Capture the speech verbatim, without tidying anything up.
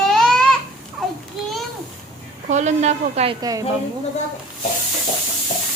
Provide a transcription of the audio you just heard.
खोलून दाखव काय काय आहे बाबू.